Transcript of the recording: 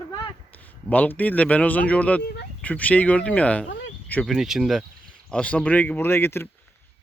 Balık değil de ben az önce orada tüp şeyi gördüm ya çöpün içinde. Aslında buraya getirip.